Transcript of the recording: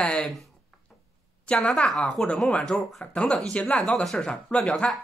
在加拿大啊或者孟晚舟等等一些烂糟的事上乱表态。